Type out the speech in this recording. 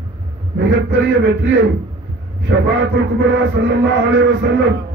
மிகப்பெரிய வெற்றியை ஷஃபாத்துல் குப்ரா ஸல்லல்லாஹு அலைஹி வஸல்லம்.